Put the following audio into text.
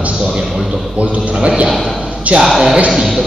Storia molto, molto travagliata, ci ha respinto.